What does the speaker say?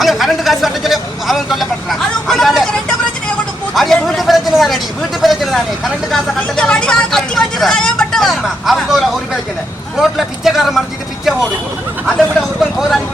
அங்க கரண்ட் காசு கட்ட சொல்லி அவன் சொல்லப்படுறான். அங்கால அடியே வீட்டு பிரச்சனை தானே, அடி வீட்டு பிரச்சனை தானே. கரண்ட் காசை கட்டல அவங்க ஒரு பிரச்சனை. ரோட்ல பிச்சைக்காரன் மறைச்சிட்டு பிச்சை போடு. அதை விட ஒருவன் கோதாரி.